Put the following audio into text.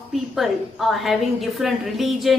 People are having different religion.